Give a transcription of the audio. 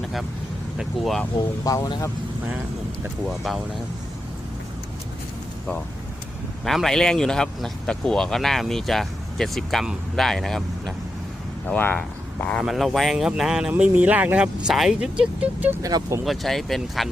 นะครับตะกั่วโอ่งเบานะครับนะตะกั่วเบานะครับ ก็ น้ำไหลแรงอยู่นะครับนะตะกั่วก็น่ามีจะ70 กรัมได้นะครับนะ แต่ว่าปลามันระแวงครับนะไม่มีรากนะครับ สายจึ๊กจึ๊กจึ๊กจึ๊กนะครับ ผมก็ใช้เป็นคัน